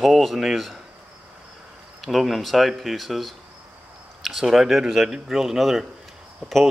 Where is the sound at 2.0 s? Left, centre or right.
Centre.